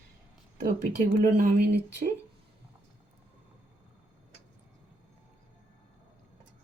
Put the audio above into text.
তো পিঠেগুলো নামিয়ে নিচ্ছি।